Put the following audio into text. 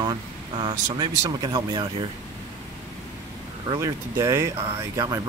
So maybe someone can help me out here. Earlier today, I got my